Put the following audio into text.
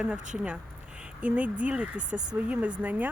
Навчання і не ділитеся своїми знаннями.